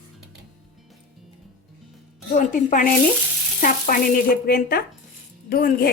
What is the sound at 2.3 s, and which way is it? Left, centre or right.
A woman's voice, left.